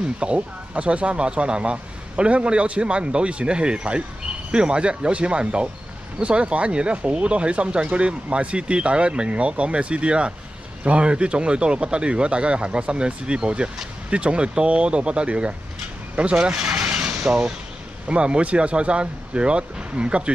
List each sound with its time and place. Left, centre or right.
0.2 s speech: right
16.8 s mechanisms: right
17.2 s speech: right